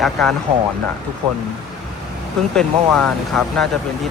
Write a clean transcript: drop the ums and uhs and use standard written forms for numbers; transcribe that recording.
อาการหอนอะทุกคน เพิ่งเป็นเมื่อวานครับ น่าจะเป็นที่